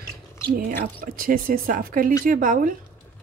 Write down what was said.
ये आप अच्छे से साफ़ कर लीजिए बाउल।